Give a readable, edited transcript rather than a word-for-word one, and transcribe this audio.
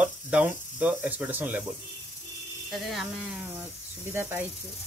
Down the expectation level. ଆମେ ସୁବିଧା ପାଇଛୁ।